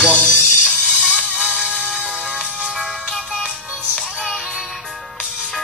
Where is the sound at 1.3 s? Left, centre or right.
Right.